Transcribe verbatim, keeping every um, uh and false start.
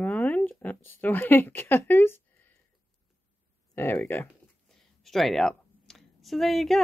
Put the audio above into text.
Mind, that's the way it goes. There we go. Straight up. So there you go.